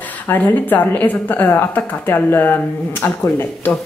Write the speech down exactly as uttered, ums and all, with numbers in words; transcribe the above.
a realizzarle esatta-, eh, attaccate al, al colletto.